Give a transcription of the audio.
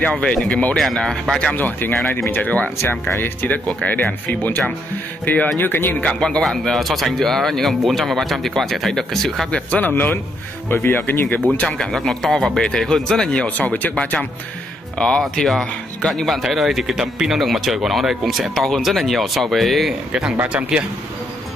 Về những cái mẫu đèn 300 rồi thì ngày hôm nay thì mình sẽ cho các bạn xem cái chi tiết của cái đèn phi 400. Thì như cái nhìn cảm quan các bạn so sánh giữa những 400 và 300 thì các bạn sẽ thấy được cái sự khác biệt rất là lớn, bởi vì cái nhìn cái 400 cảm giác nó to và bề thế hơn rất là nhiều so với chiếc 300. Đó thì các như bạn thấy đây thì cái tấm pin năng lượng mặt trời của nó đây cũng sẽ to hơn rất là nhiều so với cái thằng 300 kia.